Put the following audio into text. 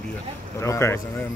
The land wasn't in.